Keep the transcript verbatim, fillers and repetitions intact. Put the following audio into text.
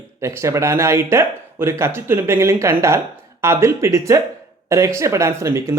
രക്ഷപ്പെടാനായിട്ട് ഒരു കച്ചിത്തുരുമ്പെങ്കിലും കണ്ടാൽ അതിൽ പിടിച്ച് രക്ഷപ്പെടാൻ ശ്രമിക്കുന്ന.